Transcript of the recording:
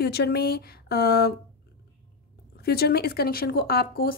future में इस connection को आपको